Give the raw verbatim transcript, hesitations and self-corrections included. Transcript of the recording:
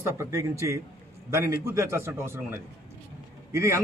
ప్రత్యేకించి దాన్ని నిగ్గు తేల్చాల్సిన అవసరం ఉన్నది. ఇది.